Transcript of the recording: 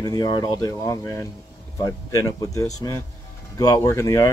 In the yard all day long, man. If I pin up with this, man, go out work in the yard.